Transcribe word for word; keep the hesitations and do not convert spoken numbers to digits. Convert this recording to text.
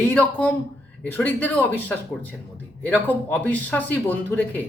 এই রকম শরিকদেরও অবিশ্বাস করছেন মোদী। এরকম অবিশ্বাসী বন্ধু রেখে।